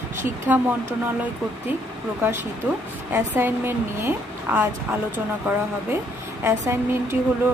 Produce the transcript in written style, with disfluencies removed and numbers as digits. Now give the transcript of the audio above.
শিক্ষা মন্ত্রণালয় কর্তৃক প্রকাশিত অ্যাসাইনমেন্ট নিয়ে আজ আলোচনা করা হবে। অ্যাসাইনমেন্টটি হলো